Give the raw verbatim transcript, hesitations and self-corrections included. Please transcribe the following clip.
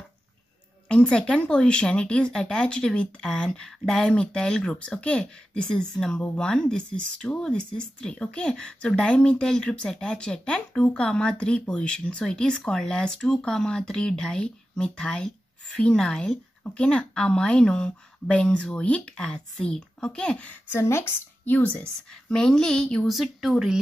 In second position, it is attached with an dimethyl groups. Okay, this is number one, this is two, this is three. Okay, so dimethyl groups attached at an two comma three position. So it is called as two comma three dimethyl phenyl, okay, na, amino benzoic acid. Okay, so next uses, mainly used to relieve